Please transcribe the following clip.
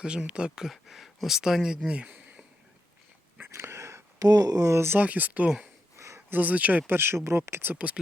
Скажімо так, останні дні. По захисту зазвичай перші обробки це по.